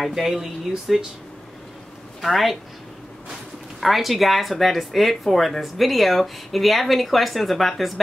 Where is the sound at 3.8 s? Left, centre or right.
Centre.